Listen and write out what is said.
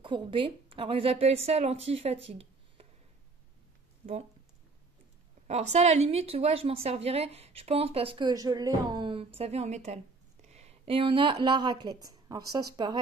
Courbé. Alors ils appellent ça l'anti-fatigue. Bon. Alors ça, à la limite, ouais, je m'en servirai, je pense, parce que je l'ai en, vous savez, en métal. Et on a la raclette. Alors ça, c'est pareil.